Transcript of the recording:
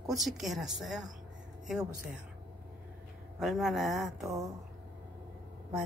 꽃집게 해놨어요. 이거 보세요. 얼마나 또.